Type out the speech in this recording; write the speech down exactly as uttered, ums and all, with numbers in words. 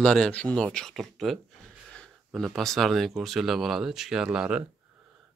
Ham shundoq chiqib turibdi. Mana pastlarini ham ko'rsanglar bo'ladi, ichkarilari.